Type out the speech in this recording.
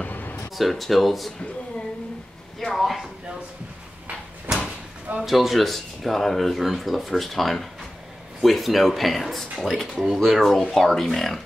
So Tills. You're awesome, Tills. Tills just got out of his room for the first time with no pants. Like, literal party man.